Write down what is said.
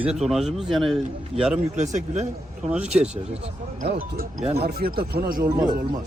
Bir de tonajımız yani yarım yüklesek bile tonajı geçer. Hiç. Ya Yani- harfiyatta tonaj olmaz olmaz.